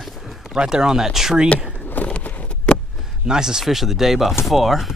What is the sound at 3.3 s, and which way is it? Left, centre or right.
Speech, centre.